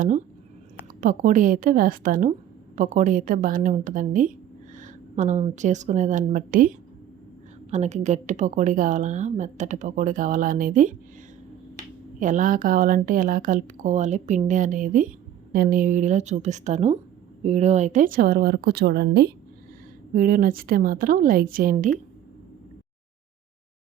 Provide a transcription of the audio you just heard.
పకోడీ అయితే వేస్తాను. పకోడీ అయితే బాగానే ఉంటుందండి. మనం చేసుకునే దాన్ని బట్టి మనకి గట్టి పకోడీ కావాలా, మెత్తటి పకోడీ కావాలా అనేది, ఎలా కావాలంటే ఎలా కలుపుకోవాలి పిండి అనేది నేను ఈ వీడియోలో చూపిస్తాను. వీడియో అయితే చివరి వరకు చూడండి. వీడియో నచ్చితే మాత్రం లైక్ చేయండి.